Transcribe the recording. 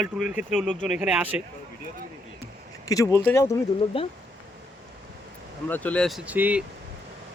ট্যুরের ক্ষেত্রেও লোকজন এখানে আসে। কিছু বলতে চাও তুমি দুর্লভদা? আমরা চলে এসেছি।